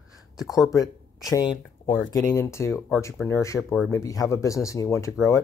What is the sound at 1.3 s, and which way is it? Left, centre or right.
Speech, centre.